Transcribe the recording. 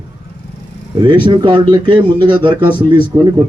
Ration కార్డులకే ముందుగా దరఖాస్తులు తీసుకొని.